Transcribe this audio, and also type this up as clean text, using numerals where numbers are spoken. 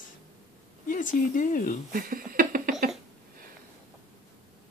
Yes, you do.